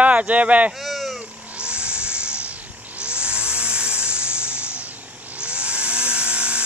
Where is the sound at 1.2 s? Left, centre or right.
Centre.